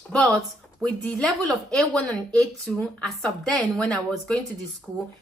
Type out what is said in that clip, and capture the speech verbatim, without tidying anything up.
But with the level of A one and A two, as of then when I was going to the school,